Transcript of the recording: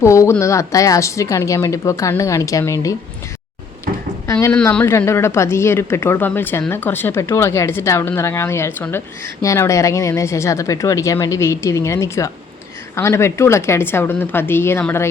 പോകുന്നത് അത്തായ ആശുപത്രി കാണിക്കാൻ വേണ്ടി, ഇപ്പോൾ കണ്ണ് കാണിക്കാൻ വേണ്ടി. അങ്ങനെ നമ്മൾ രണ്ടുപേരുടെ പതിയെ ഒരു പെട്രോൾ പമ്പിൽ ചെന്ന് കുറച്ച് പെട്രോളൊക്കെ അടിച്ചിട്ട് അവിടെ നിന്ന് ഇറങ്ങാമെന്ന് വിചാരിച്ചുകൊണ്ട് ഞാൻ അവിടെ ഇറങ്ങി നിന്നതിന് ശേഷം അത് പെട്രോൾ അടിക്കാൻ വേണ്ടി വെയിറ്റ് ചെയ്തിങ്ങനെ നിൽക്കുക. അങ്ങനെ പെട്രോളൊക്കെ അടിച്ച് അവിടെ നിന്ന് പതിയെ നമ്മുടെ.